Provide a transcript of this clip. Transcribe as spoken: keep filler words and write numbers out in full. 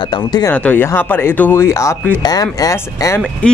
हूँ, ठीक है ना। तो यहाँ पर ये तो हो गई आपकी M S M E.